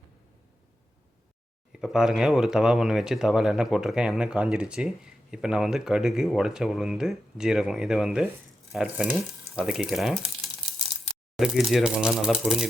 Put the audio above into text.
இப்போ பாருங்கள், ஒரு தவா ஒன்று வச்சு தவாவில் எண்ணெய் போட்டிருக்கேன். எண்ணெய் காஞ்சிடுச்சு. இப்போ நான் வந்து கடுகு, உடச்ச உளுந்து, ஜீரகம் இதை வந்து ஆட் பண்ணி வதக்கிக்கிறேன். கடுகு ஜீரகம்லாம் நல்லா பொரிஞ்சிடுச்சு.